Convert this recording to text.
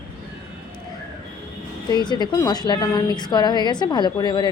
তো এই যে দেখুন মশলাটা আমার মিক্স করা হয়ে গেছে, ভালো করে এবার।